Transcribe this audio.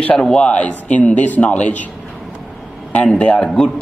Are wise in this knowledge and they are good.